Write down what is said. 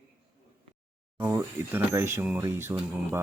So, ito na guys yung reason kung